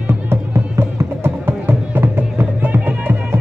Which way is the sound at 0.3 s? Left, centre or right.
Right.